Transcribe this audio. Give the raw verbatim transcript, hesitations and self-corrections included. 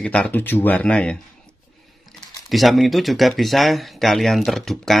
Sekitar tujuh warna ya. Di samping itu juga bisa kalian terdupkan.